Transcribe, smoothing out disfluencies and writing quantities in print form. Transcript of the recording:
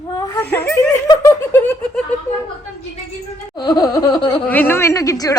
విన్ను విన్ను గిచ్చుడు.